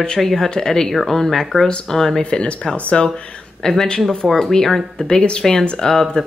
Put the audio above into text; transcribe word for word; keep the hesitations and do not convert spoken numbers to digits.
I'll show you how to edit your own macros on MyFitnessPal. So I've mentioned before, we aren't the biggest fans of the